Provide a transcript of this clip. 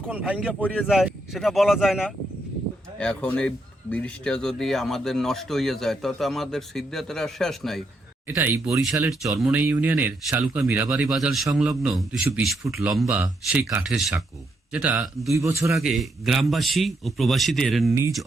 কখন ভাঙ্গিয়া পড়িয়ে যায় সেটা বলা যায় না। এখন এই ব্রিজটা যদি আমাদের নষ্ট হয়ে যায় তত আমাদের সিদ্ধান্তটা শেষ নাই। এটাই বরিশালের চরমোনাই ইউনিয়নের শালুকা মীরাবাড়ি বাজার সংলগ্ন 220 ফুট লম্বা সেই কাঠের সাঁকো, যেটা 2 বছর আগে গ্রামবাসী ও প্রবাসীদের নিজ